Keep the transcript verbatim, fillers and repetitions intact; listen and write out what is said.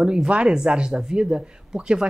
Em várias áreas da vida, porque vai